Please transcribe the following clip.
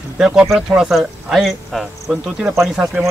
त्या कोपऱ्यात थोडासा आहे, पण तो तिला पाणी साचल्यामुळे.